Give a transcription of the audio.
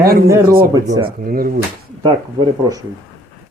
Не Нервуйтеся, будь робиться. ласка, не нервуйтеся. Так, перепрошую.